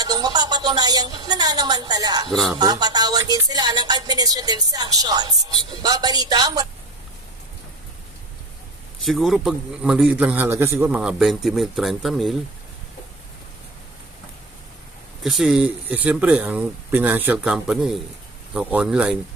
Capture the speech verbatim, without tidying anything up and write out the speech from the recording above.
Mapapatunayang nananamantala. Grabe. Papatawan din sila ng administrative sanctions. Babalita Siguro pag maliit lang halaga, siguro mga twenty mil, thirty mil. Kasi, eh, siyempre, ang financial company, so online,